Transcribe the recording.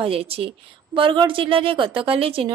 କୁହାଯାଇଛି। ବରଗଡ଼ ଜିଲ୍ଲାରେ ଗତକାଲି ଚିହ୍ନଟ।